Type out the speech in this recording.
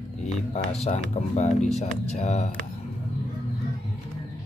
Dipasang kembali saja.